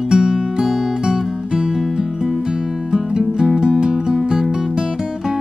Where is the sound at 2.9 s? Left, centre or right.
Centre.